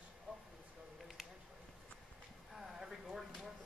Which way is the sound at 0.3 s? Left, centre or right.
Right.